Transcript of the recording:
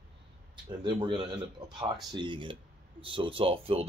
And then we're going to end up epoxying it so it's all filled